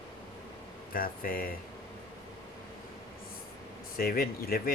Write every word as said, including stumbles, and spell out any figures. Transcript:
กาแฟ เซเว่นอีเลฟเว่น